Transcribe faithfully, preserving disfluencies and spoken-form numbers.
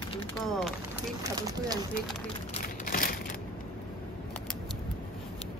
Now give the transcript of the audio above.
แล้วก็พริกค่ะเพื่อนๆพริกพริก